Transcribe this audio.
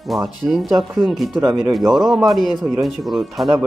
와, 진짜 큰 귀뚜라미를 여러 마리에서 이런 식으로 단합을